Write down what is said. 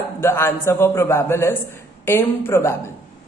The answer for probable is improbable.